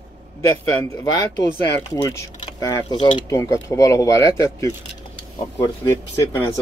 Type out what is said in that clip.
Defend váltózárkulcs, tehát az autónkat, ha valahová letettük, akkor szépen ezzel.